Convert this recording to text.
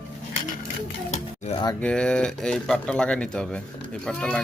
আগে এই পার্টটা লাগাই নিতে হবে, এই পার্টটা।